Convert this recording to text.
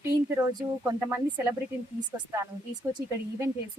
15th రోజు కొంతమంది సెలబ్రిటీని తీసుకొస్తాను. తీసుకొచ్చి ఇక్కడ ఈవెంట్ చేసి.